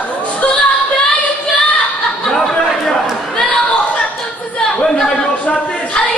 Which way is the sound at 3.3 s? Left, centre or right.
Centre.